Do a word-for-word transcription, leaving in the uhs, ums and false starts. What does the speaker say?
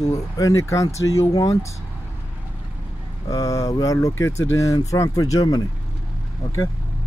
To any country you want. Uh, we are located in Frankfurt, Germany. Okay.